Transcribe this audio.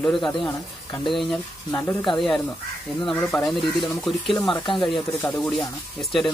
നല്ലൊരു കഥയാണ്, കണ്ടു കഴിഞ്ഞാൽ നല്ലൊരു കഥയായിരുന്നു എന്ന് നമ്മൾ പറയുന്ന രീതിയിൽ നമുക്കൊരിക്കലും മറക്കാൻ കഴിയാത്തൊരു കഥ കൂടിയാണ് യെസ്റ്റർഡേ.